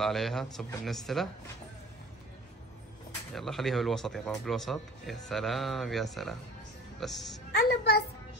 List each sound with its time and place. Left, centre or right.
0.0 s speech: centre
3.3 s speech: centre
7.5 s a woman's voice: left